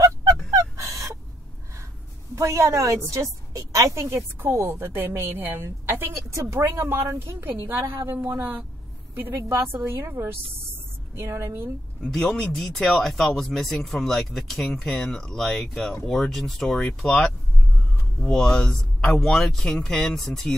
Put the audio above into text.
But yeah, no, it's just, I think it's cool that they made him. I think to bring a modern Kingpin, you gotta have him wanna be the big boss of the universe. You know what I mean? The only detail I thought was missing from, like, the Kingpin, like, origin story plot was I wanted Kingpin, since he